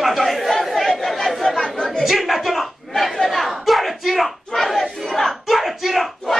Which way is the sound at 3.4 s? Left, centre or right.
Centre.